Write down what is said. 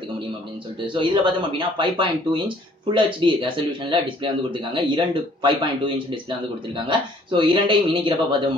முடியும் அப்படின்னு சொல்லிட்டு. ஸோ இதில் பார்த்தோம் அப்படின்னா 5.2 inch full HD ரெசல்யூஷனில் display வந்து கொடுத்துருக்காங்க. இரண்டு 5.2 இன்ச் டிஸ்பிளே வந்து கொடுத்துருக்காங்க. ஸோ இரண்டையும் இணைக்கிறப்ப பார்த்தோம்.